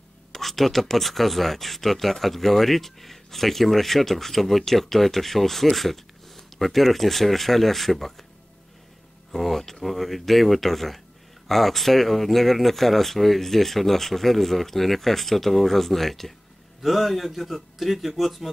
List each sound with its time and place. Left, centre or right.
0.3 s speech: centre
9.3 s speech: centre